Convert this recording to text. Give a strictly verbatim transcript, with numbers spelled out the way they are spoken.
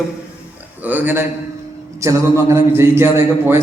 ഇങ്ങനെ ചിലതൊന്നും അങ്ങനെ വിജയിക്കാതെയൊക്കെ പോയ.